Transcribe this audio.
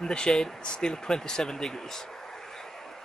In the shade, it's still 27 degrees.